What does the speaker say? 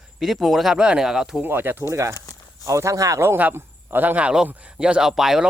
วิธีปลูกนะครับเด้อเนี่ยเอาถุงออกจากถุงนี่ก็เอาทั้งหากลงครับเอาทั้งหากลงเดี๋ยวจะเอาปลายมาลง